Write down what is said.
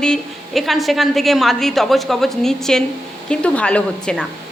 এখান সেখান থেকে মাদুলি তবজ কবজ নিচ্ছেন, কিন্তু ভালো হচ্ছে না।